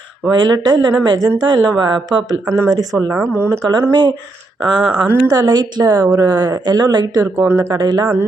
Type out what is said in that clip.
Violet இல்லைன்னா magenta இல்லைன்னா purple அந்த மாதிரி சொல்லலாம். 3 கலருமே அந்த லைட்டில் ஒரு எல்லோ லைட் இருக்கும் அந்த கடையில்.